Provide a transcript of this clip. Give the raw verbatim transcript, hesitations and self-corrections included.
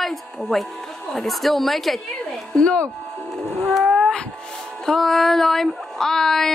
Oh wait, I can still make it. No. And I'm I.